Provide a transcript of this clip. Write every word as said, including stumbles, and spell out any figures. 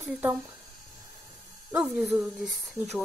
Там. Ну, внизу здесь ничего.